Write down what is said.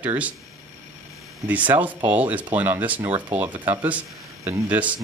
The south pole is pulling on this north pole of the compass. This